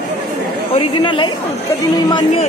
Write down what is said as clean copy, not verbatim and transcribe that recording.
Original है, कभी नहीं मानियो।